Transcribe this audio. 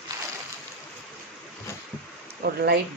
ஒரு லைட்.